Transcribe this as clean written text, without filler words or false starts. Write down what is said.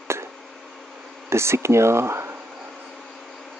The signal.